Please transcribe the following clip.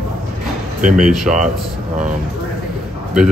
They made shots. They